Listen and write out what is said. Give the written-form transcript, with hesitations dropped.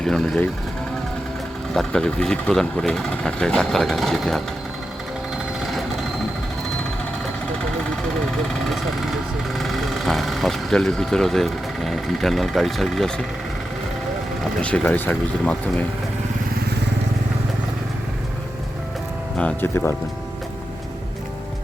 অনুযায়ী ডাক্তারের ভিজিট প্রদান করে আপনাকে ডাক্তারের কাছে যেতে হবে। হ্যাঁ, হসপিটালের ভিতরে ওদের ইন্টারনাল গাড়ি সার্ভিস আছে, আপনি সেই গাড়ি সার্ভিসের মাধ্যমে যেতে পারবেন।